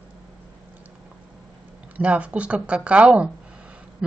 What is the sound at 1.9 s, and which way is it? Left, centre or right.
Speech, centre.